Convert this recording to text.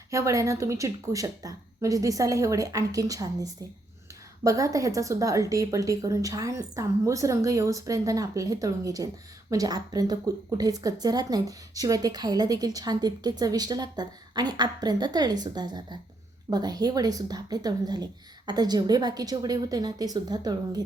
ह्या वड्यांना तुम्ही चिटकू शकता, म्हणजे दिसायला हे वडे आणखीन छान दिसते. बघा आता ह्याचासुद्धा अलटी पलटी करून छान तांबूस रंग येऊसपर्यंत ना आपल्याला हे तळून घ्यायचे आहेत. म्हणजे आतपर्यंत कुठेच कच्चे राहत नाहीत, शिवाय ते खायला देखील छान तितके चविष्ट लागतात आणि आतपर्यंत तळलेसुद्धा जातात. बघा हे वडेसुद्धा आपले तळून झाले. आता जेवढे बाकीचे वडे होते ना ते सुद्धा तळून घेतले.